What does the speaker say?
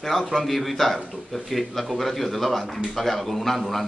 Peraltro anche in ritardo, perché la cooperativa dell'Avanti mi pagava con un anno, un anno.